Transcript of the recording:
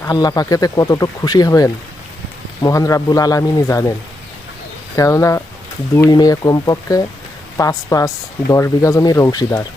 আল্লাহ পাকেতে কতটুকু খুশি হবেন মহান রাব্বুল আলামিনই জানেন। কেননা দুই মেয়ে কমপক্ষে 5 5 10 বিঘা জমির অংশীদার।